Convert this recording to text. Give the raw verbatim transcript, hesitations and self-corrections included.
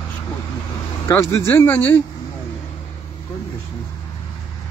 Скотников. Каждый день на ней? Ну, конечно.